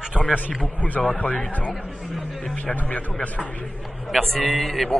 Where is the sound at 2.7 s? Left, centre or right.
Left.